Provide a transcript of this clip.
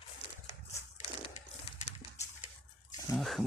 Ах.